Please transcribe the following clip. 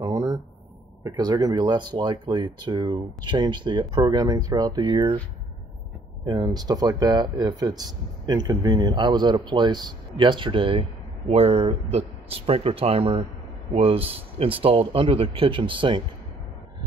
Owner, because they're going to be less likely to change the programming throughout the year and stuff like that if it's inconvenient. I was at a place yesterday where the sprinkler timer was installed under the kitchen sink.